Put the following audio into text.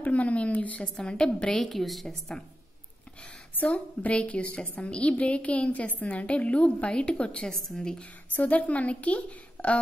ఇప్పుడు మనం ఏం యూస్ చేస్తామంటే బ్రేక్ యూస్ చేస్తాం. So break use చేస్తాం. ఈ బ్రేక్ ఏం చేస్తుందంటే లూప్ బయటకు వచ్చేస్తుంది. సో that మనకి